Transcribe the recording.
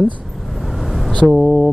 So.